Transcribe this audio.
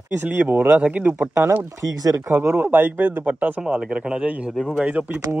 इसलिए बोल रहा था कि दुपट्टा ना ठीक से रखा करो, बाइक पे दुपट्टा संभाल के रखना चाहिए। देखो गाइस अब।